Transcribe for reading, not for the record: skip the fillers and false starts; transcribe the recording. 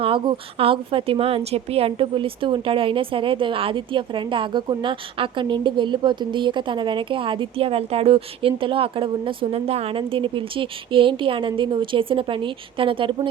ఆగు ఆగు ఫతిమా అని చెప్పి అంటూ పిలుస్తూ ఉంటాడు. అయినా సరే ఆదిత్య ఫ్రెండ్ ఆగకుండా అక్కడి నుండి వెళ్ళిపోతుంది. ఇక తన వెనకే ఆదిత్య వెళ్తాడు. ఇంతలో అక్కడ ఉన్న సునంద ఆనందిని పిలిచి, ఏంటి ఆనంది నువ్వు చేసిన పని? తన తరపున.